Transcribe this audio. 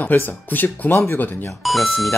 벌써 99만 view거든요. 그렇습니다.